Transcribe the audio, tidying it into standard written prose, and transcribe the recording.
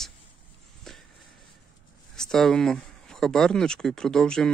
Ставимо в хабарничку і продовжуємо.